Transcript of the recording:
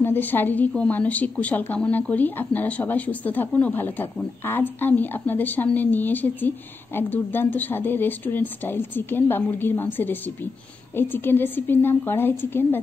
আপনাদের শারীরিক ও মানসিক কুশল কামনা করি। আপনারা সবাই সুস্থ থাকুন ও ভালো থাকুন। আজ আমি আপনাদের সামনে নিয়ে এসেছি এক দুর্দান্ত স্বাদের restaurant style chicken বা মুরগির মাংসের রেসিপি। এই চিকেন রেসিপির নাম কড়াই চিকেন বা